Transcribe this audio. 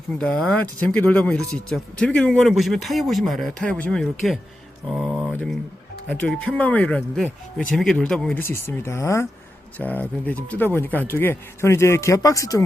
다 재밌게 놀다 보면 이럴 수 있죠. 재밌게 논 거는 보시면 타이어 보시면 알아요. 타이어 보시면 이렇게 좀 안쪽에 편마모가 일어나는데 재밌게 놀다 보면 이럴 수 있습니다. 자, 그런데 지금 뜯어보니까 안쪽에 저는 이제 기어 박스 쪽.